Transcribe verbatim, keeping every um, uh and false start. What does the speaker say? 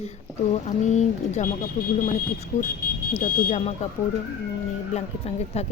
তো আমি জামা কাপড়গুলো মানে পুচকুর যত জামা কাপড় মানে ব্ল্যাঙ্কেট ফ্ল্যাঙ্কেট থাকে।